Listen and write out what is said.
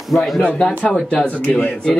Right, no, that's how it does do it. It